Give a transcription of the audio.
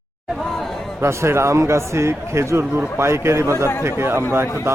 রাজশাহীর আমগাছি খেজুর গুড় পাইকারি বাজার থেকে আমরা একটু দাম।